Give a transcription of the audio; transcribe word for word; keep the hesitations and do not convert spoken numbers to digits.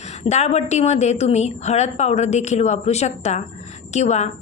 डाळबट्टीमध्ये तुम्ही हळद पावडर देखील वापरू शकता किंवा.